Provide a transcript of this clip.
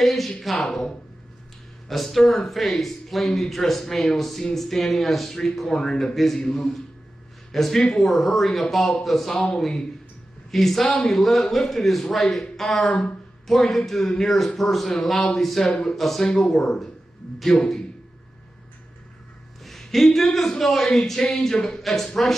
In Chicago, a stern-faced, plainly dressed man was seen standing on a street corner in a busy loop. As people were hurrying about he solemnly lifted his right arm, pointed to the nearest person, and loudly said a single word: guilty. He did this without any change of expression.